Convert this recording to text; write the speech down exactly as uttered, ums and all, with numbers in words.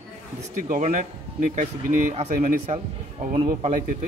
District governor ni kaisa bini achaimani sal obono bo palai.